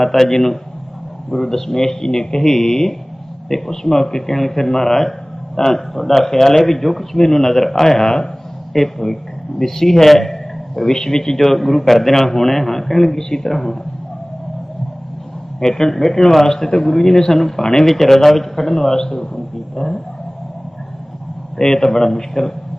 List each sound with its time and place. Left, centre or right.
0.0 s speech: centre
5.9 s a man's voice: centre
10.9 s speech: centre
11.3 s speech: centre
15.6 s speech: centre
17.8 s speech: centre
21.6 s speech: centre